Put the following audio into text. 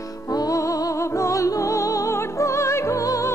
Of the Lord thy God.